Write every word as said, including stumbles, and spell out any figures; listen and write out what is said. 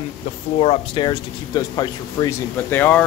the floor upstairs to keep those pipes from freezing, but they are.